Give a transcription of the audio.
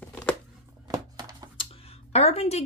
Urban